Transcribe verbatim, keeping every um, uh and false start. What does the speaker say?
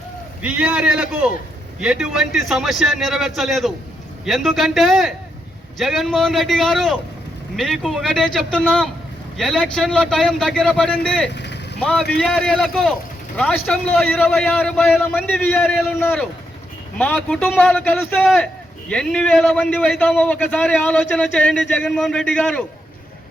విఆర్ఏలకు ఎటువంటి సమస్య నెరవేర్చలేదు. ఎందుకంటే జగన్మోహన్ రెడ్డి గారు, మీకు ఒకటే చెప్తున్నాం, ఎలక్షన్ల టైం దగ్గర పడింది. మా విఆర్ఏలకు రాష్ట్రంలో ఇరవై ఆరు వేల మంది విఆర్ఏలు ఉన్నారు. మా కుటుంబాలు కలిస్తే ఎన్ని వేల మంది అవుతామో ఒకసారి ఆలోచన చేయండి జగన్మోహన్ రెడ్డి గారు.